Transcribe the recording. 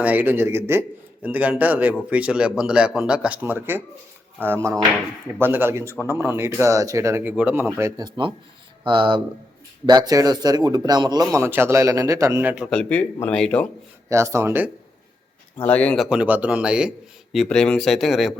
వేయడం జరిగిద్ది. ఎందుకంటే రేపు ఫ్యూచర్లో ఇబ్బంది లేకుండా కస్టమర్కి మనం ఇబ్బంది కలిగించకుండా మనం నీట్గా చేయడానికి కూడా మనం ప్రయత్నిస్తున్నాం. బ్యాక్ సైడ్ వచ్చేసరికి వుడ్ ప్రైమర్లో మనం చెదలాయిల్ అనేది టర్మినేటర్ కలిపి మనం వేస్తామండి. అలాగే ఇంకా కొన్ని బద్దలు ఉన్నాయి. ఈ ఫ్రేమింగ్స్ అయితే రేపు.